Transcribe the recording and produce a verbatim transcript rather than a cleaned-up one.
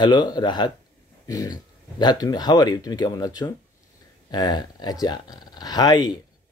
Hello Rahat, Rahat তুমি, how are you, তুমি কেমন আছো? আচ্ছা, হাই।